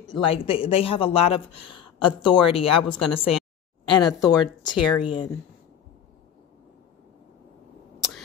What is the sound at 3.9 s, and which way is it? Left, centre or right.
Speech, centre.